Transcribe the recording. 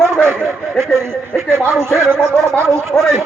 করবে, একে একে মানুষের মতন মানুষ করে।